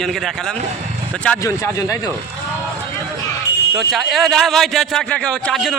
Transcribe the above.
জনকে দেখালাম, তো চারজন, চারজন তাই তো? তো এ দাদা ভাই, থাক থাক, চারজন।